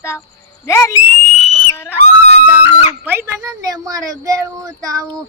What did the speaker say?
દરિયે ભરાવા જાવું, ભાઈ બનને મારે બેડું તાવું.